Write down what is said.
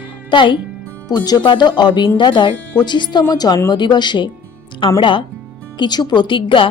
তাই পূজ্যপাদ অবিন দাদার 25তম জন্মদিবসে আমরা কিছু প্রতিজ্ঞা।